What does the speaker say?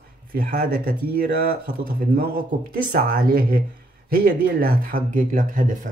في حاجة كتيرة حاططها في دماغك وبتسعى عليها، هي دي اللي هتحقق لك هدفك.